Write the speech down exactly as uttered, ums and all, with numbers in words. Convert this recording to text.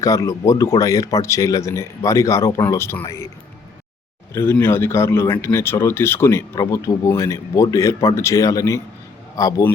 అధికారులు బోర్డు కూడా ఏర్పాటు చేయలేదని భారీగా ఆరోపణలు వస్తున్నాయి. రెవెన్యూ అధికారులు వెంటనే చొరవ తీసుకుని ప్రభుత్వ భూమి అని బోర్డు ఏర్పాటు చేయాలని, ఆ భూమి.